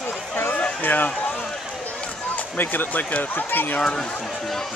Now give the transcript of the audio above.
Yeah. Make it like a 15-yarder.